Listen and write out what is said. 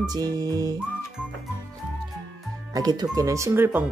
아기 토끼는 싱글벙글.